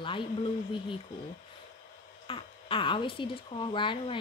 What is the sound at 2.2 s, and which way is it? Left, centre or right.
Speech, left.